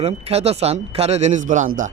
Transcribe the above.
Kadasan Karadeniz Branda.